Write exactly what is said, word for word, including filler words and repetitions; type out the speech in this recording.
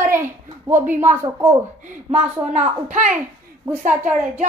करें वो भी मासों को, मासो ना उठाएं गुस्सा चढ़े।